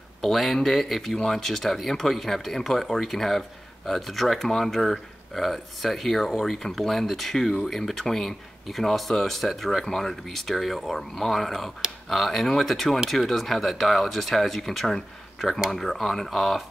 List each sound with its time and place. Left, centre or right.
0.2 s speech: centre
1.1 s speech: centre
1.4 s speech: centre